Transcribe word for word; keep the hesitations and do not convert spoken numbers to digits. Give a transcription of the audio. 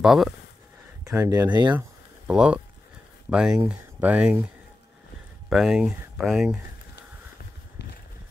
Above it, came down here, below it, bang, bang, bang, bang.